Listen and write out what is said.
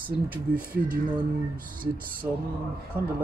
Seem to be feeding on it some kind of.